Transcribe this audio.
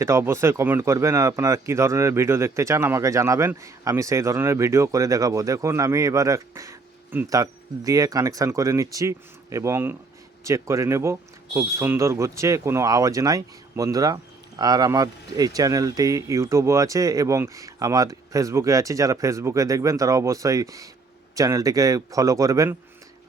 সেটা অবশ্যই কমেন্ট করবেন। আর আপনারা কী ধরনের ভিডিও দেখতে চান আমাকে জানাবেন, আমি সেই ধরনের ভিডিও করে দেখাবো। দেখুন, আমি এবার তার দিয়ে কানেকশান করে নিচ্ছি এবং চেক করে নেব। খুব সুন্দর ঘুরছে, কোনো আওয়াজ নাই বন্ধুরা। আর আমার এই চ্যানেলটি ইউটিউবও আছে এবং আমার ফেসবুকে আছে। যারা ফেসবুকে দেখবেন তারা অবশ্যই চ্যানেলটিকে ফলো করবেন।